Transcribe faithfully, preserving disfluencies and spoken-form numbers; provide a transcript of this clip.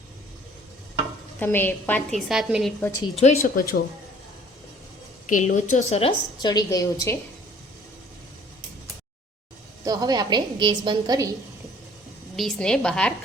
તમે પાંચથી સાત મિનિટ પછી જોઈ શકો છો કે લોચો સરસ ચડી ગયો છે. તો હવે આપણે ગેસ બંધ કરી ડીશને બહાર.